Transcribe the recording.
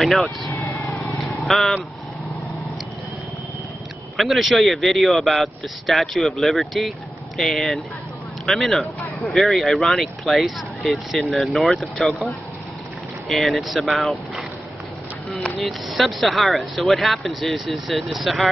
My notes. I'm going to show you a video about the Statue of Liberty, and I'm in a very ironic place. It's in the north of Togo, and it's about, it's sub-Sahara. So what happens is that the Sahara